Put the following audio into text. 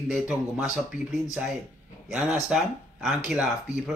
They tongue go mash up people inside. You understand? And kill off people.